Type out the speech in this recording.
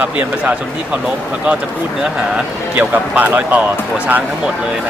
เรียนประชาชนที่เคารพแล้วก็จะพูดเนื้อหาเกี่ยวกับป่ารอยต่อหัวช้างทั้งหมดเลยนะ